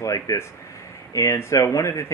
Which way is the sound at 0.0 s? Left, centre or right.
Left.